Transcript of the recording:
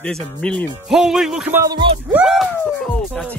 There's a million. Holy, look at my other rod. Woo! That's